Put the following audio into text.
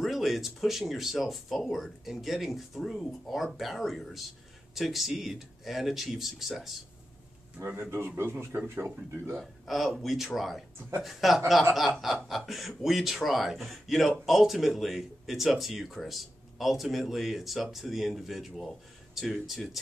Really, it's pushing yourself forward and getting through our barriers to exceed and achieve success. And does a business coach help you do that? We try. We try. You know, ultimately, it's up to you, Chris. Ultimately, it's up to the individual to